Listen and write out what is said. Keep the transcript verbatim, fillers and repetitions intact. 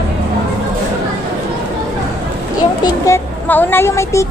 Yung ticket, mauna yung may ticket.